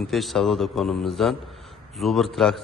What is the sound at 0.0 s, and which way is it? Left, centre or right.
A man's voice, centre.